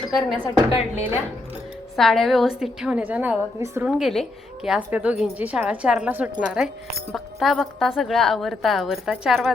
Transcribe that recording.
करण्यासाठी काढलेल्या साड्या व्यवस्थित ठेवण्याच्या नावात विसरून गेले की आज त्या दोघींची शाळा 4ला सुटणार आहे. बघता बघता सगळं आवरता आवरता 4.